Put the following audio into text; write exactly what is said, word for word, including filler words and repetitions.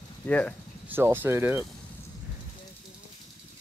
Yeah, it's all set up.